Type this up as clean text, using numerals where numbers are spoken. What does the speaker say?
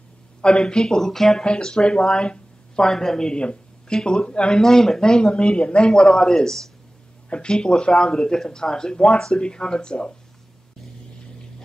I mean, people who can't paint a straight line find their medium. People who, I mean, name it, name the medium, name what art is. And people have found it at different times. It wants to become itself.